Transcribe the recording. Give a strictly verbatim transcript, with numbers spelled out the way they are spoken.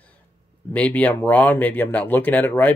Maybe I'm wrong. Maybe I'm not looking at it right.